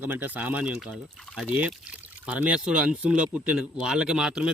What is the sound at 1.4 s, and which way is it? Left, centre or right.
Speech, right.